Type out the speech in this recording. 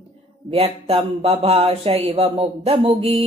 व्यक्तं बभाष इव मुग्धमुगी।